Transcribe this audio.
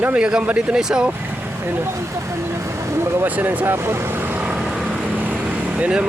May gagamba dito na isa oh. Ayun oh. Pagawa siya ng sapot. Ayun.